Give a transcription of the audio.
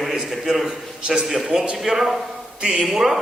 Еврейская, первых 6 лет он тебе раб, ты ему раб.